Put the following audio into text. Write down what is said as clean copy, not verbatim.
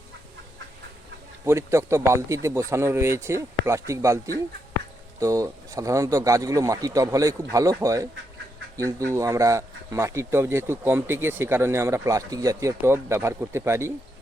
পরিত্যক্ত বালতিতে বসানো রয়েছে, প্লাস্টিক বালতি। তো সাধারণত গাছগুলো মাটির টব হলেই খুব ভালো হয়, কিন্তু আমরা মাটির টব যেহেতু কম টেকে, সে কারণে আমরা প্লাস্টিক জাতীয় টব ব্যবহার করতে পারি।